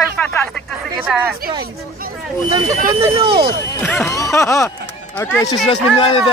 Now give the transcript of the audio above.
Fantastic to see you there. From the north. Okay, she's just been landed.